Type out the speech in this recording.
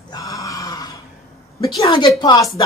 Mi cyaan get past dat.